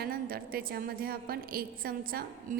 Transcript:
त्यानंतर त्याच्यामध्ये आपण 1 चमचा.